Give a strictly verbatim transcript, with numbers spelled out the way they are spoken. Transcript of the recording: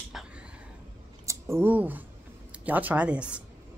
Ooh, y'all try this.